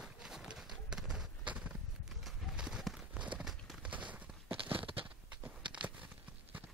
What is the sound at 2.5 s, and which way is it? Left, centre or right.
Clip-clop, centre.